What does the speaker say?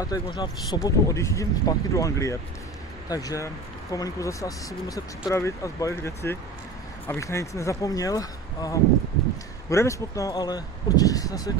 Pátek, možná v sobotu odjíždím zpátky do Anglie. Takže pomalinku zase asi si budu muset připravit a zbalit věci, abych na nic nezapomněl. A bude mi smutno, ale určitě se zase.